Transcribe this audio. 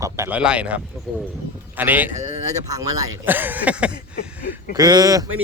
กับ 800 ไร่นะครับ โอ้โห อันนี้ แล้วจะพังเมื่อไหร่เนี่ย คือ ไม่มี